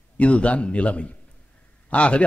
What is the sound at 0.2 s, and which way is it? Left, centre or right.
A man's voice, left.